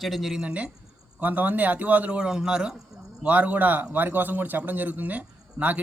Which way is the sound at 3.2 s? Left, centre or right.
Right.